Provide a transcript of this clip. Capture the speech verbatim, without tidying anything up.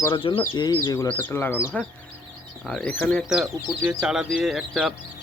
করার জন্য এই রেগুলেটরটা লাগানো। হ্যাঁ, আর এখানে একটা উপর দিয়ে চাড়া দিয়ে একটা।